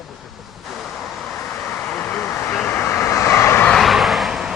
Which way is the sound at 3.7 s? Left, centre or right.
Centre.